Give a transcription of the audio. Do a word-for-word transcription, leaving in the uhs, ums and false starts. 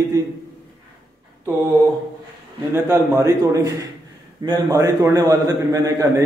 थी, तो मैंने कहा अलमारी तोड़ेंगे, मैं अलमारी तोड़ने वाला था, फिर मैंने कहा नहीं।